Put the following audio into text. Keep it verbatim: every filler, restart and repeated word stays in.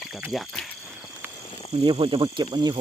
จับยาก วันนี้ผมจะมาเก็บอันนี้ผม